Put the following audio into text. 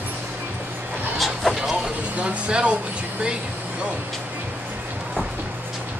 No, it was done settled, it should be. Go.